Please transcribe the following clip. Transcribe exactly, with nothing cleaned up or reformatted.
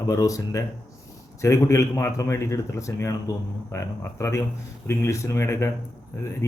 ബറോസിന്റെ ചെറിയ കുട്ടികൾക്ക് മാത്രം വേണ്ടിയിട്ട് എടുത്തിട്ടുള്ള സിനിമയാണെന്ന് തോന്നുന്നു. കാരണം അത്രയധികം ഒരു ഇംഗ്ലീഷ് സിനിമയുടെയൊക്കെ.